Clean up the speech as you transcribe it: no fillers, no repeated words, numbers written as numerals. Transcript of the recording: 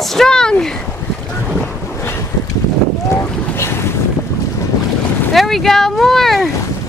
Strong. There we go, more.